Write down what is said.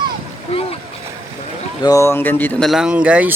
So hanggang dito na lang, guys.